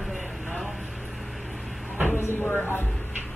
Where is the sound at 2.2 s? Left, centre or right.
Left.